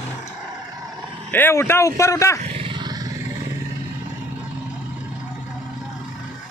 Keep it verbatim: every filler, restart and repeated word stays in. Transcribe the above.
ए उठा, ऊपर उठा.